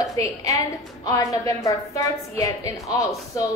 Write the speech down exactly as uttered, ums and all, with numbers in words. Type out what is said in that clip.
They end on November thirtieth in all. So.